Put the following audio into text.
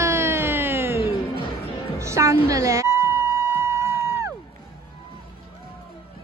Chandelier.